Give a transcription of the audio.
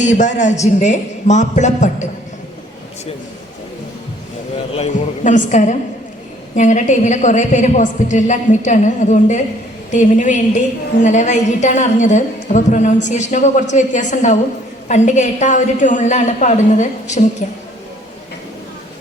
ദീപ രാജിന്റെ മാപ്പിളപ്പാട്ട്. നമസ്കാരം. ഞങ്ങളുടെ ടീമിലെ കുറേ പേര് ഹോസ്പിറ്റലിൽ അഡ്മിറ്റാണ്. അതുകൊണ്ട് ടീമിന് വേണ്ടി ഇന്നലെ വൈകിട്ടാണ് അറിഞ്ഞത്. അപ്പോൾ പ്രൊനൗൺസിയേഷനൊക്കെ കുറച്ച് വ്യത്യാസം ഉണ്ടാവും. പണ്ട് കേട്ട ആ ഒരു ട്യൂണിലാണ് പാടുന്നത്, ക്ഷമിക്കുക.